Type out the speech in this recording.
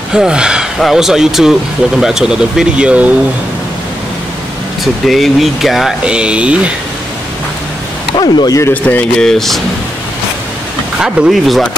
All right, what's up, YouTube? Welcome back to another video. Today we got a, I don't even know what year this thing is. I believe it's like